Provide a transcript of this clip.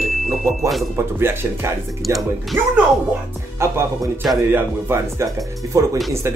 Unakuwa kwanza kupata reaction kali za kinyama. You know what? Hapa hapa kwenye channel yangu ya Vanis Kaka. Ni follow kwenye Instagram.